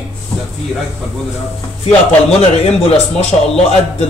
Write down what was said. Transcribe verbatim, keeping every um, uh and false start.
ده في right pulmonary artery. فيها pulmonary embolus ما شاء الله قد.